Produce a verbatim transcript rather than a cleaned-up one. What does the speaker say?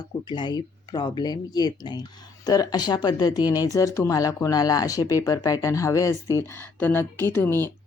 कुठलाही प्रॉब्लेम येत नाही. तर अशा पद्धतीने जर तुम्हाला कोणाला असे पेपर पॅटर्न हवे असतील तर नक्की तुम्ही.